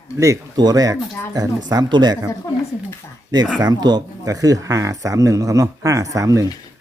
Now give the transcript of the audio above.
เลขตัวแรกสามตัวแรกครับ เลขสามตัวก็คือ531นะครับเนาะ531